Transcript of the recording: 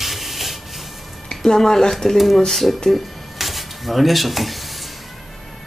למה הלכת ללמוד סרטים? מרגש אותי.